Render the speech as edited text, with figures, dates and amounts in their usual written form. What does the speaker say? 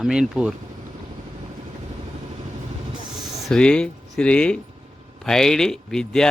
Ameenpur. Shri Shri Paidi Vidya.